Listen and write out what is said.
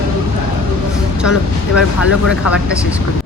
চলো এবার ভালো করে খাবারটা শেষ করি।